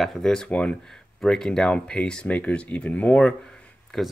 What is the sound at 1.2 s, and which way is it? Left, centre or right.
Speech, centre.